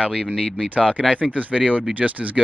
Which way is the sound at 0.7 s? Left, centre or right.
Right.